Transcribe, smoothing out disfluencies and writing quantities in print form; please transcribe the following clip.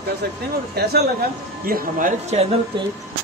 कर सकते हैं। और कैसा लगा ये हमारे चैनल पे।